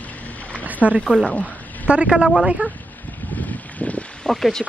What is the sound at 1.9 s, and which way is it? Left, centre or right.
Speech, right.